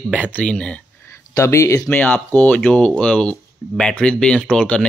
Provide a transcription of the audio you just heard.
बेहतरीन है। तभी इसमें आपको जो बैटरीज भी इंस्टॉल करने।